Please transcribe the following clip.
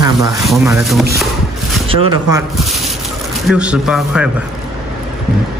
看吧，我买的东西，这个的话68块吧。